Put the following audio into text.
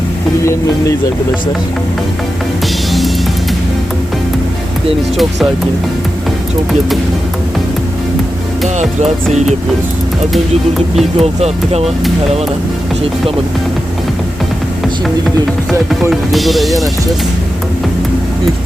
Trivia'nın önündeyiz arkadaşlar. Deniz çok sakin, çok yatık. Rahat rahat seyir yapıyoruz. Az önce durduk, bir iki olta attık ama karavana bir şey tutamadık. Şimdi gidiyoruz. Güzel bir koy bulacağız. Oraya yanaşacağız. Büyük.